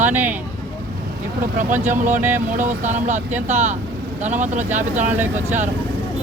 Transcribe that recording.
కానీ ఇప్పుడు ప్రపంచంలోనే 3వ స్థానంలో అత్యంత ధనవంతుల జాబితాలోకి వచ్చారు.